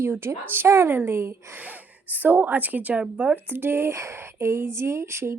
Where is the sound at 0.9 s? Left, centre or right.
Right.